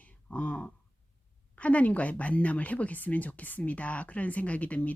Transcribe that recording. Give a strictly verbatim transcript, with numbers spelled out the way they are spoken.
어, 하나님과의 만남을 회복했으면 좋겠습니다. 그런 생각이 듭니다.